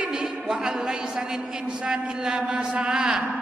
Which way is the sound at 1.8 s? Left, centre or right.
Centre.